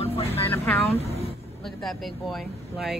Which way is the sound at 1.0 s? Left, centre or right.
Left.